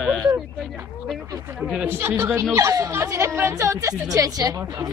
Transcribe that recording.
Můžete si přizvednout. Asi tak pro celou cestu, člověče.